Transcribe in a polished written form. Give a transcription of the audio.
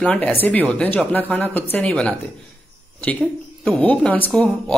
Plant ऐसे भी होते हैं जो अपना खाना खुद से नहीं बनाते, ठीक है, तो वो प्लांट्स को।